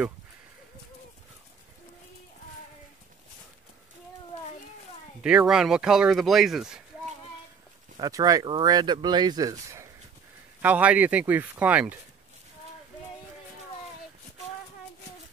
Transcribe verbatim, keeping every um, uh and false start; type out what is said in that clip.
We are Deer Run. Deer Run. What color are the blazes? Red. That's right, red blazes. How high do you think we've climbed? Uh, maybe like four hundred.